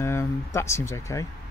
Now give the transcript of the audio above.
That seems okay.